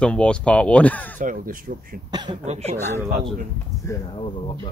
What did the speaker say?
Thumb Wars Part 1. Total destruction. I'm pretty sure the other lads have been a hell of a lot better.